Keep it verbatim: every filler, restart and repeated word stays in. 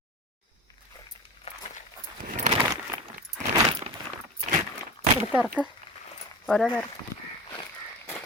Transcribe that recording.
എടുത്തിറക്ക്, ഓരോന്നിറക്ക്.